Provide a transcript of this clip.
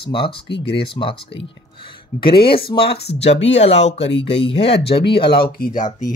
Marks की grace marks गई है। ग्रेस मार्क्स जब भी अलाउ करी गई है या जब भी अलाउ की जाती।